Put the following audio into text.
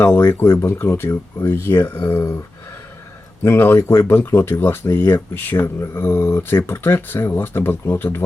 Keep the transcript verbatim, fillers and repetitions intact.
Якої банкноти є, е, номінал якої банкноти, власне, є ще е, цей портрет, це, власне, банкнота два.